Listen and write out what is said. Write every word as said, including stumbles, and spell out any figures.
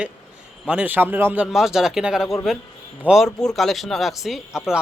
মানে সামনে রমজান মাস, যারা কেনাকাটা করবেন ভরপুর কালেকশন রাখছি আপনারা।